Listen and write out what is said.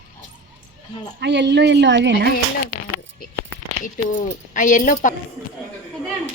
ఆ yellow yellow అవేనా? Yellow కాదు, ఇటు ఆ ఎల్లో.